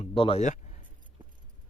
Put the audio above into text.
Dolayı.